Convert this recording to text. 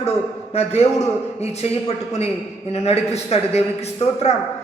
నా దేవుడు నీ చెయ్యి పట్టుకుని నిన్ను నడిపిస్తాడు. దేవునికి స్తోత్రం.